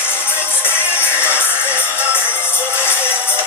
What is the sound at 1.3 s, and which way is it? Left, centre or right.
Music, left.